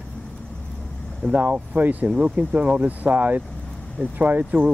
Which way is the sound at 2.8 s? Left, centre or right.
Right.